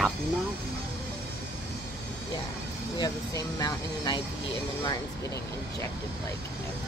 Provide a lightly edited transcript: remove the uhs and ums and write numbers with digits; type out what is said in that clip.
Now? Yeah, we have the same amount in an IV, and then Martin's getting injected like every